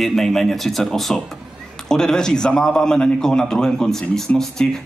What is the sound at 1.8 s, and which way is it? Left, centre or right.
A man's voice, centre.